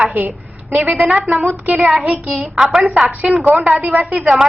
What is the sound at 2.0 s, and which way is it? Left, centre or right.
Child singing, right.